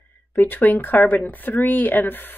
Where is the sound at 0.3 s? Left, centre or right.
Left.